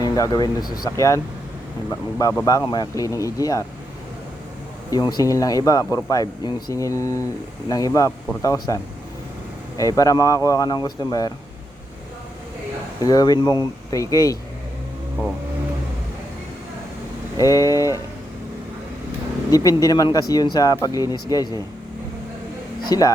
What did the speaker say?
Yung gagawin doon sa sasakyan, magbababa ka, mga cleaning EGR. Yung singil ng iba, 4,500. Yung singil ng iba, 4,000. Eh, para makakuha ka ng customer, gagawin mong 3K. Oh. Eh, depende naman kasi yun sa paglinis, guys, eh. Sila,